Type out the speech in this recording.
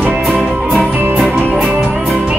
(no speech)